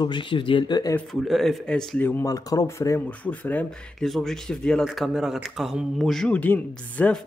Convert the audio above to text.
Objectifs ديال EF وال EF-S اللي هما ال crop frame وال full frame. Les objectifs ديال هاد الكاميرا غتلقاهم موجودين بزاف.